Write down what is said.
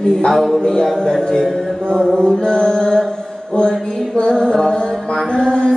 Aulia Gading, Rohmah.